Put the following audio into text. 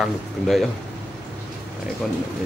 Được từng đấy thôi. Đấy, còn.